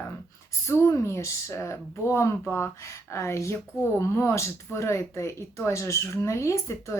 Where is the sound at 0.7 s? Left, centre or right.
Left.